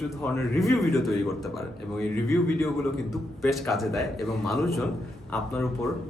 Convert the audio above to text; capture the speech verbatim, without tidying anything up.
ধরনের review video তৈরি করতে পারেন এবং এই রিভিউ ভিডিওগুলো কিন্তু বেশ কাজে দেয় এবং মানুষজন আপনার উপর।